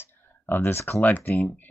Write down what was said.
of this collecting.